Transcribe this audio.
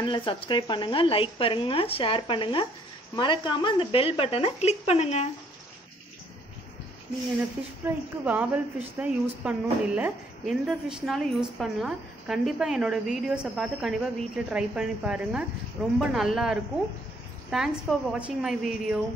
சேனலை சப்ஸ்கிரைப் பண்ணுங்கள், லைக் பண்ணுங்கள், ஷேர் பண்ணுங்கள், மறக்காமல் அந்த பெல் பட்டனை கிளிக் பண்ணுங்கள். நீங்கள் இந்த ஃபிஷ் ஃப்ரைக்கு வாவல் ஃபிஷ் தான் யூஸ் பண்ணணும்னு இல்லை, எந்த ஃபிஷ்னாலும் யூஸ் பண்ணலாம். கண்டிப்பாக என்னோடய வீடியோஸை பார்த்து கண்டிப்பாக வீட்டில் ட்ரை பண்ணி பாருங்கள், ரொம்ப நல்லாயிருக்கும். Thanks for வாட்சிங் my video.